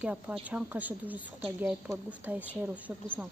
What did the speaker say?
Апа, чанд қаша дужи сӯхтагиай под? Гуфт, таи 3 рӯз шуд. Гуфтам.